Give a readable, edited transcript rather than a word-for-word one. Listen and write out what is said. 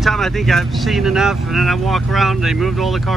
Time I think I've seen enough, and then I walk around, they moved all the cars.